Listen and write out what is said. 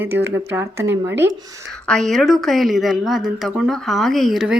ದೇವ್ರಿಗೆ ಪ್ರಾರ್ಥನೆ ಮಾಡಿ ಆ ಎರಡು ಕೈಯಲ್ಲಿ ಇದೆ ಅಲ್ವಾ, ಅದನ್ನು ತಗೊಂಡು ಹಾಗೆ ಇರುವೆ.